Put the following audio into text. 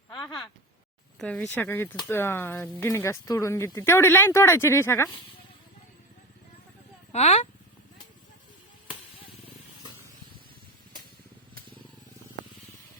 हा हा. तर विशाखा इथं गिनीगास तोडून घेते. तेवढी लाईन तोडायची नाही विशाखा. हा.